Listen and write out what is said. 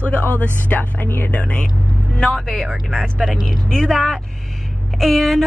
Look at all the stuff I need to donate. Not very organized, but I need to do that. And